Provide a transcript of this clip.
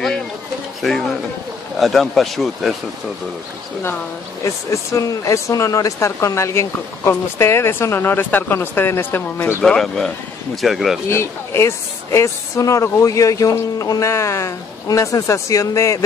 Soy אדם פשוט, eso es todo lo que soy. No, es un honor estar con alguien, con usted, es un honor estar con usted en este momento. Toda rabba. Muchas gracias. Y es un orgullo y una sensación de